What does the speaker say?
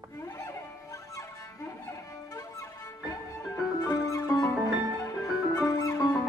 (no speech)